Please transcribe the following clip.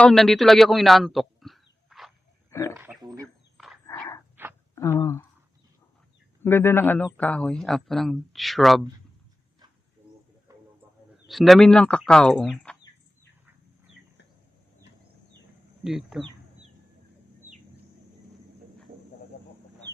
Nandito lagi akong inaantok. Patulog. Ah. Ang ganda ng ano, kahoy. Ah, parang shrub. So, dami ng kakao. Oh. Dito.